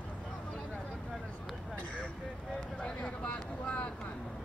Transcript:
Good try, good try. Hit the ball too hard, man.